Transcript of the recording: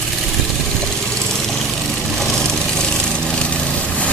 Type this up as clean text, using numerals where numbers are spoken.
(no speech)